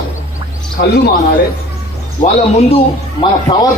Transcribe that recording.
కళ్ళు మానాలి. వాళ్ళ ముందు మన ప్రవర్తన.